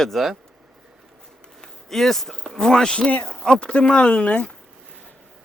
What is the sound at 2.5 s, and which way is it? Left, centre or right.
Speech, centre.